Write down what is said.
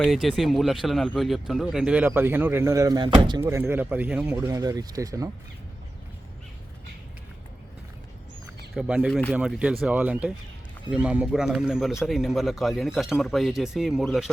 Price వచ్చేసి 3,40,000 చెప్తుండు. 2015, 2 నెలల మ్యానుఫ్యాక్చరింగ్, 2015, 3 నెలల రిజిస్ట్రేషను. ఇంకా బండి గురించి ఏమైనా డీటెయిల్స్ కావాలంటే ఇవి మా ముగ్గురు అన్నదమ్ముల నెంబర్లు సార్. ఈ నెంబర్లో కాల్ చేయండి. కస్టమర్ ప్రైస్ వచ్చేసి 3 లక్షలు.